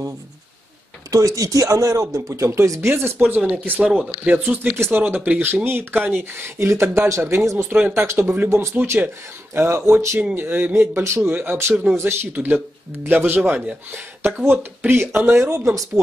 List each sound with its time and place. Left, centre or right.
1.1 s speech: right
2.9 s speech: right
6.4 s speech: right